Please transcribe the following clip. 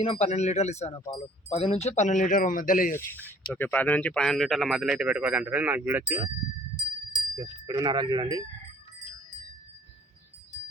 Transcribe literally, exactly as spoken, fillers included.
పన్నెండు లీటర్లు ఇస్తాను పాలు. పది నుంచి పన్నెండు లీటర్ల మధ్యలో ఇవ్వచ్చు. ఓకే, పది నుంచి పన్నెండు లీటర్ల మధ్యలో అయితే పెట్టుకోవచ్చు అంటారు. మనకు చూడొచ్చు, పొడుగు నరాలు చూడండి.